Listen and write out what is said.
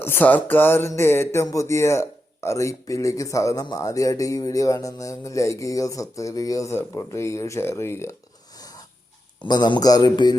സർക്കാരിന്റെ ഏറ്റവും പുതിയ അറിയിപ്പിലേക്ക് സ്വാഗതം. ആദ്യമായിട്ട് ഈ വീഡിയോ കാണുന്നതെങ്കിൽ ലൈക്ക് ചെയ്യുക, സബ്സ്ക്രൈബ് ചെയ്യുക, സപ്പോർട്ട് ചെയ്യുക, ഷെയർ ചെയ്യുക. അപ്പം നമുക്ക് അറിയിപ്പിൽ.